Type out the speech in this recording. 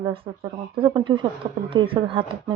असतं तर मग तसं पण ठेवू शकतो, पण ते सगळं हातात.